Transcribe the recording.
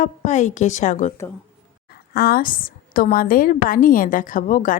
সবাইকে স্বাগত। আজ তোমাদের বানিয়ে দেখাবো।